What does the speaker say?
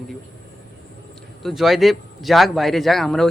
দিও। তো জয়দেব যাক, বাইরে যাক, আমরাও।